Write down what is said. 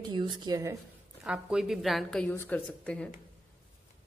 Use किया है, आप कोई भी ब्रांड का यूज़ कर सकते हैं।